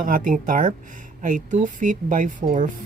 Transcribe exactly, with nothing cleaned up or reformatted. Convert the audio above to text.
Ang ating tarp ay two feet by four.